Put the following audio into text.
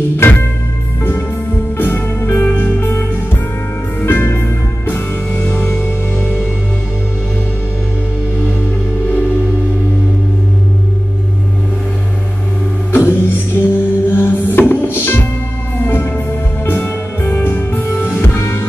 Pois que ela fechar.